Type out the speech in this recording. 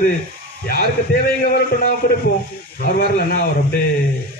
யாருக்கு தேவைங்க வரட்டும், நான் கொடுப்போம். அவர் வரலன்னா அவர் அப்படியே.